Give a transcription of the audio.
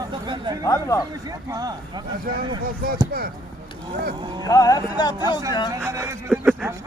Hadi bak. Bacağını fazla açma. Ya hepsini atıyoruz ya.